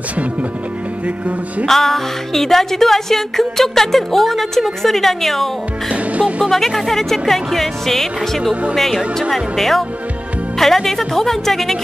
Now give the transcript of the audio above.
아, 이다지도 아쉬운 금쪽 같은 오원어치 목소리라니요. 꼼꼼하게 가사를 체크한 기현 씨 다시 녹음에 열중하는데요. 발라드에서 더 반짝이는.